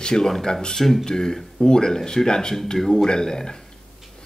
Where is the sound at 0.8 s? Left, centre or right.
Centre.